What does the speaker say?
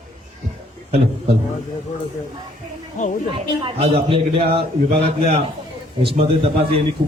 Hello hello. आज आपल्या इकडे या विभागातल्या रेश्माताई तपासे यांनी खूप.